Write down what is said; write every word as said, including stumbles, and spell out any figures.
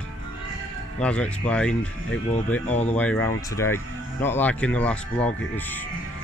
As explained, it will be all the way around today. Not like in the last vlog, it was.